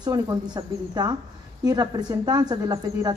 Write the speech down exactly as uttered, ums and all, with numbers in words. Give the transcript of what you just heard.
Persone con disabilità, in rappresentanza della Federazione.